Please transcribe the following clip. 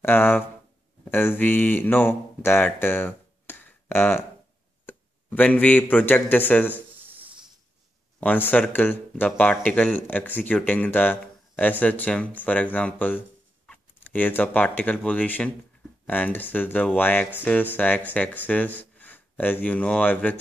As we know that when we project this as on circle, the particle executing the SHM, for example, here is the particle position and this is the y-axis, x-axis. As you know, everything.